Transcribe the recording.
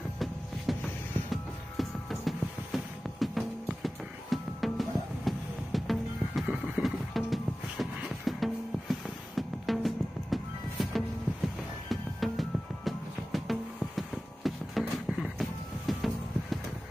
(no speech)